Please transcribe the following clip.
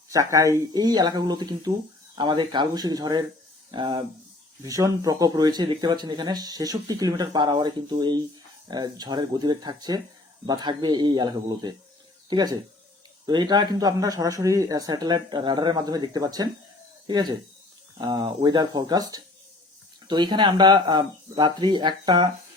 চাকাই এই এলাকাগুলোতে কিন্তু আমাদের কালবৈশাখী ঝড়ের ভীষণ প্রকোপ রয়েছে। দেখতে পাচ্ছেন এখানে 66 কিলোমিটার পার আওয়ারে কিন্তু এই ঝড়ের গতিবেগ থাকছে বা থাকবে এই এলাকাগুলোতে, ঠিক আছে। তো এটা কিন্তু আপনারা সরাসরি স্যাটেলাইট রাডারের মাধ্যমে দেখতে পাচ্ছেন, ঠিক আছে, ওয়েদার ফরকাস্ট। তো এখানে আমরা রাত্রি 1টা